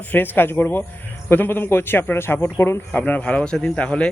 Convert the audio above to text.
Fresh কাজ করব। প্রথম প্রথম করছি, আপনারা সাপোর্ট করুন, আপনারা ভালোবাসা দিন, তাহলে।